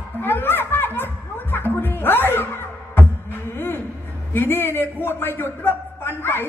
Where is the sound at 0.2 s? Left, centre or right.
Left.